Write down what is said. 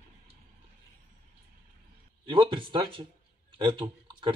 И вот представьте эту картину.